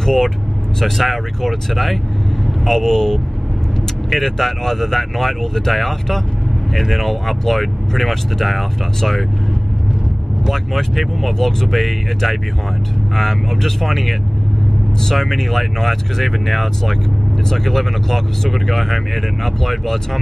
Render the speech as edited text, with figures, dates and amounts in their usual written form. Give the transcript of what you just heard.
Record, so say I record it today, I will edit that either that night or the day after, and then I'll upload pretty much the day after. So like most people, my vlogs will be a day behind. I'm just finding it so many late nights, because even now it's like 11 o'clock, I've still got to go home, edit and upload. By the time